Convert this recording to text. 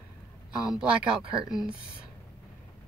Blackout curtains.